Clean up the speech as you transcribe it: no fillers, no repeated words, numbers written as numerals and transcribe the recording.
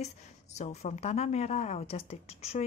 So from Tanah Merah, I'll just take the train.